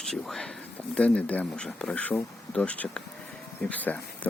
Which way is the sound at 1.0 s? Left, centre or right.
Left.